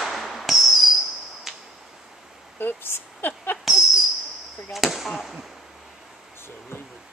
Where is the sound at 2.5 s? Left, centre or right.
Left.